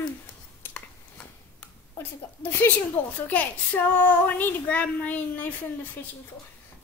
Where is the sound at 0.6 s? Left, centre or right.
Left.